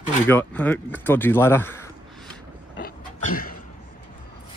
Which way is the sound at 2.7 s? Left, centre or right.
Left.